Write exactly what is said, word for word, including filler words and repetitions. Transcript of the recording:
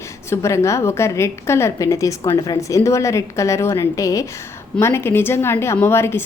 శుభ్రంగా ఒక red colour pen తీసుకోండి ఫ్రెండ్స్. ఎందువల్ల రెడ్ కలరు అని అంటే మనకి నిజంగా అండి అమ్మవారికి.